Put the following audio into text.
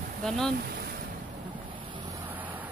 Ganon.